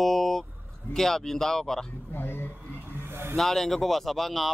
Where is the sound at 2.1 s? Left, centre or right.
Left.